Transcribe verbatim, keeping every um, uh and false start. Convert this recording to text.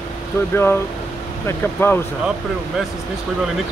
To je bila neka pauza. April mesec nismo imali nikakve.